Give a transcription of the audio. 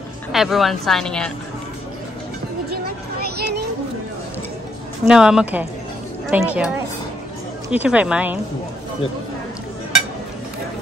Everyone's signing it. Would you like to write your name? No, I'm okay. Thank you. You can write mine. Yep.